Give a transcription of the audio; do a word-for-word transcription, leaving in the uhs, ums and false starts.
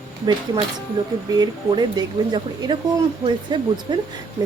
ভেটকি মাছগুলোকে বের করে দেখবেন যখন এরকম হয়েছে, বুঝবেন।